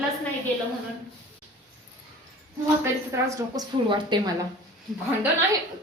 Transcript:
नाही गेलं म्हणून. म्हातारीचा त्रास डोकंच फुल वाटते मला. भांडण आहे.